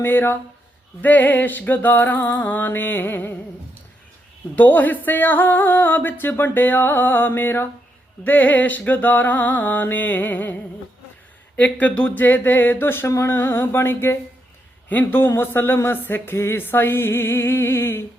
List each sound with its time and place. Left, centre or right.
0.0 s speech: left
4.5 s speech: left